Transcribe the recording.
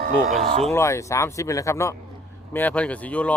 ลูกก็สิสูง130นี่แหละครับเนาะ แม่เพิ่นก็สิอยู่